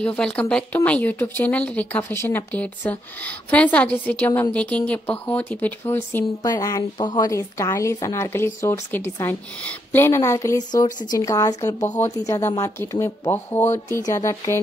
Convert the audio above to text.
Welcome back to my YouTube channel Rekha fashion updates. Friends, आज इस video में हम देखेंगे बहुत ही beautiful, simple and बहुत ही स्टाइलिश अनारकली सूट्स के design. Plane Anarkali suits जिनका आजकल बहुत ही ज़्यादा मार्केट में बहुत ही ज़्यादा ट्रेंड।